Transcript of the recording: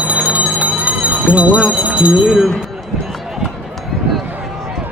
Get a lap to your leader.